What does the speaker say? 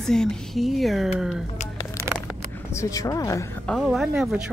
In here to try. Oh, I never tried.